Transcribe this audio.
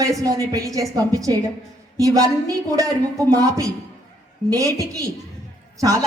వయసులోనే పెళ్లి చేసి పంపించేయడం, ఇవన్నీ కూడా రూపుమాపి నేటికి చాలా.